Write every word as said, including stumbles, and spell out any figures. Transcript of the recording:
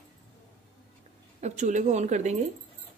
अब चूल्हे को ऑन कर देंगे।